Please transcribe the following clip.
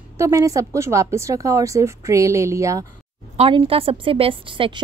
तो मैंने सब कुछ वापस रखा और सिर्फ ट्रे ले लिया। और इनका सबसे बेस्ट सेक्शन।